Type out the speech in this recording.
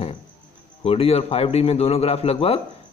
हैं। 4D और 5D में दोनों ग्राफ लगभग।